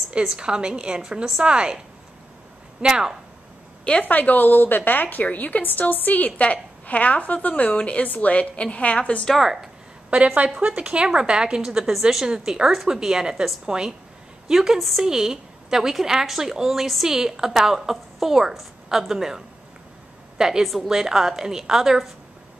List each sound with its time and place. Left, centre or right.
0.4 s a woman's voice: centre
2.8 s a woman's voice: centre
4.0 s a woman's voice: left
9.4 s a woman's voice: centre
10.0 s a woman's voice: right
20.6 s a woman's voice: centre